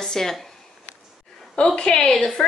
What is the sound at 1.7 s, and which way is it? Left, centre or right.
Speech, centre.